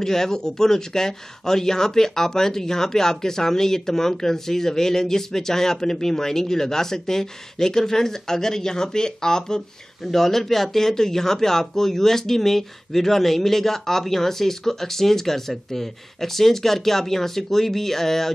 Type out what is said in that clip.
जो है वो ओपन हो चुका है और यहाँ पे आप आएँ तो यहाँ पे आपके सामने ये तमाम करेंसीज अवेल हैं जिस पे चाहें आप अपनी अपनी माइनिंग जो लगा सकते हैं। लेकिन फ्रेंड्स अगर यहाँ पे आप डॉलर पे आते हैं तो यहाँ पे आपको USD में विड्रॉ नहीं मिलेगा। आप यहाँ से इसको एक्सचेंज कर सकते हैं। एक्सचेंज करके आप यहाँ से कोई भी